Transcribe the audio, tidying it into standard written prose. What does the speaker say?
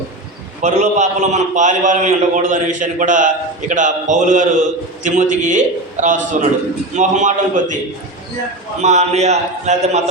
పరుల పాపంలో మనం పాలివారమై ఉండకూడదు అనే విషయాన్ని కూడా ఇక్కడ పౌలు గారు తిమోతికి రాస్తున్నాడు. మొహమాటం కొద్దీ మా అన్నయ్య లేకపోతే మా